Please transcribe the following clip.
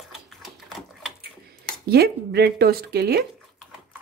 ये bread toast के लिए।